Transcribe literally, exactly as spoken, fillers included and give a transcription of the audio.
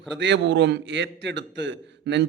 ഹൃദയപൂർവ്വം ഏറ്റെടുത്ത്.